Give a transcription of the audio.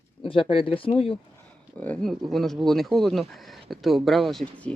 Вже перед весною, ну, воно ж було не холодно, то брала живці.